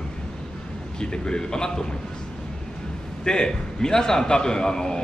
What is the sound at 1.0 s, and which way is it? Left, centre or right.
Speech, centre.